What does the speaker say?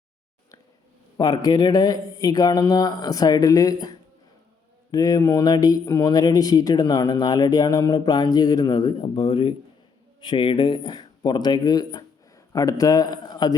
Work ഏരിയയുടെ ഈ കാണുന്ന സൈഡിൽ ഒരു 3 അടി 3.5 അടി ഷീറ്റ് ഇടുന്നതാണ്. 4 അടിയാണ് നമ്മൾ പ്ലാൻ ചെയ്തിരുന്നത്. അപ്പോൾ ഒരു ഷെയ്ഡ് പുറത്തേക്ക് അടുത്ത.